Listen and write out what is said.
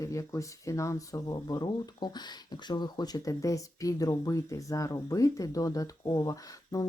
В якусь фінансову оборудку, якщо ви хочете десь підробити, заробити додатково, ну,